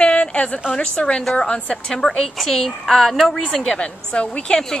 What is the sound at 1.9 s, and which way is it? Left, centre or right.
A woman's voice, centre.